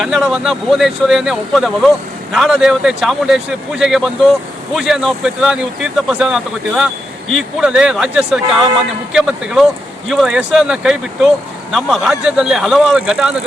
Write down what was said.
ಕನ್ನಡವನ್ನು ಭುವನೇಶ್ವರಿಯನ್ನೇ ಒಪ್ಪದವರು ನಾಡದೇವತೆ ಚಾಮುಂಡೇಶ್ವರಿ ಪೂಜೆಗೆ ಬಂದು ಪೂಜೆಯನ್ನು ಒಪ್ಕೋತೀರಾ, ನೀವು ತೀರ್ಥ ಪ್ರಸಾದ ತಗೋತೀರಾ? ಈ ಕೂಡಲೇ ರಾಜ್ಯ ಸರ್ಕಾರ, ಮಾನ್ಯ ಮುಖ್ಯಮಂತ್ರಿಗಳು ಇವರ ಹೆಸರನ್ನು ಕೈಬಿಟ್ಟು ನಮ್ಮ ರಾಜ್ಯದಲ್ಲಿ ಹಲವಾರು ಘಟಾನುಘಟಿ.